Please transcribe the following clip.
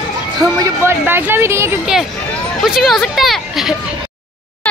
मुझे बैठना भी नहीं है क्योंकि कुछ भी हो सकता है।